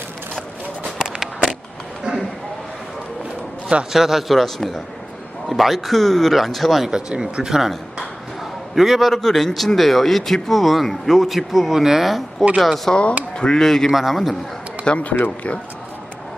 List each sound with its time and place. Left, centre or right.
0.9 s a sound: centre
3.9 s speech: centre
6.9 s speech: centre
7.4 s speech: centre
12.9 s a man's voice: left; by 14.3 s centre
14.8 s speech: left